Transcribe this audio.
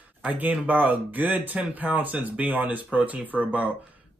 I gained about a good 10 pounds since being on this protein for about